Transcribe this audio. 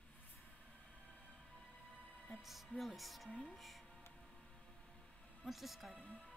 That's really strange. What's this guy doing?